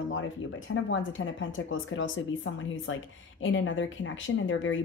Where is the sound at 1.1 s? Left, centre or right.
Left.